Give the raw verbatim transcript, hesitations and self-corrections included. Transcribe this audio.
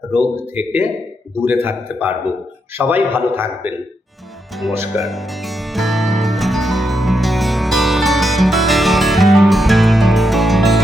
রোগ থেকে দূরে থাকতে পারবো। সবাই ভালো থাকবেন। নমস্কার।